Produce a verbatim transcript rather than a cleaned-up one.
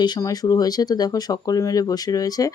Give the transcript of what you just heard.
এই সময় শুরু হয়েছে। তো দেখো সকলে মিলে বসে রয়েছে।